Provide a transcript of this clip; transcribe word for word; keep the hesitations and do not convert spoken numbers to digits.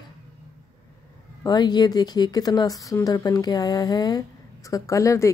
और ये देखिए कितना सुंदर बन के आया है, इसका कलर देख।